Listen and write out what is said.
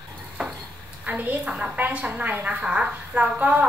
อันนี้สำหรับแป้งชั้นในนะคะ เราก็